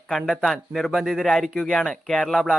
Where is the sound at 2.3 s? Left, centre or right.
Centre.